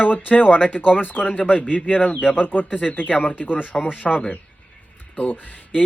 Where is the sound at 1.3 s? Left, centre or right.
Left.